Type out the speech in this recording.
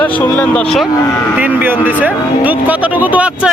শুনলেন দর্শক, 3 বিয়ন দিছে। দুধ কতটুকু দোয়াচ্ছে?